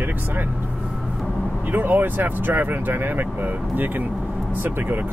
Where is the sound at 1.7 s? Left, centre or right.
Right.